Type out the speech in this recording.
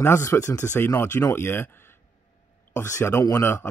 And I was expecting him to say, no, do you know what, yeah? Obviously, I don't wanna